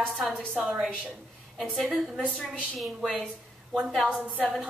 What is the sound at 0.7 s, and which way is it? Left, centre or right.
A woman's voice, centre.